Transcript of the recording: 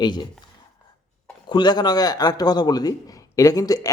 এই যে খুলে দেখানোর আগে আর একটা কথা বলে দিই, এটা কিন্তু।